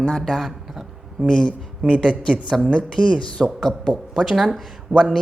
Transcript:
หน้าด้านนะครับ มีแต่จิตสำนึกที่สกปรกเพราะฉะนั้นวันนี้